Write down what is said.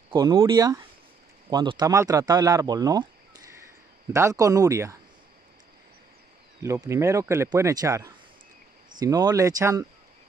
Con urea, cuando está maltratado el árbol, ¿no? DAP con urea. Lo primero que le pueden echar. Si no le echan.